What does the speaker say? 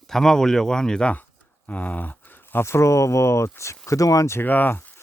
담아 보려고 합니다. 앞으로 뭐 그동안 제가